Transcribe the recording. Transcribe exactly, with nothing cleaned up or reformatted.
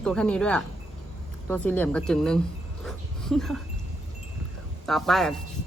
ตัวแค่นี้ด้วยอะ ตัวสี่เหลี่ยมกระจึงหนึ่ง ต่อไป